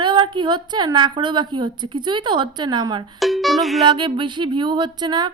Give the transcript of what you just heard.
আর কি হচ্ছে, না করেও বা কি হচ্ছে, কিছুই তো হচ্ছে না। আমার কোনো ব্লগে বেশি ভিউ হচ্ছে না।